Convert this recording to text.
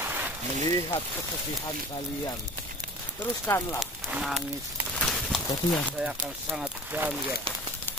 Melihat kesedihan kalian. Teruskanlah menangis. Saya akan sangat bangga.